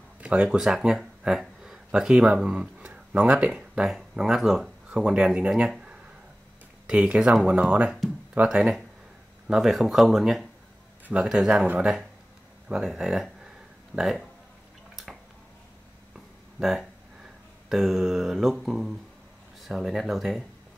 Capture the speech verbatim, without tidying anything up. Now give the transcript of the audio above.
Và cái cục sạc nhé. Đây. Và khi mà nó ngắt ấy, đây, nó ngắt rồi, không còn đèn gì nữa nhé. Thì cái dòng của nó này, các bác thấy này, nó về không không luôn nhé. Và cái thời gian của nó đây, các bác có thể thấy đây. Đấy. Đây. Từ lúc sao lấy nét lâu thế.